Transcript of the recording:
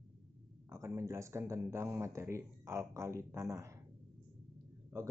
Akan menjelaskan tentang materi alkali tanah. Logam.